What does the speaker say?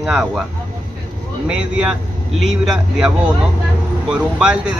Agua, media libra de abono por un balde.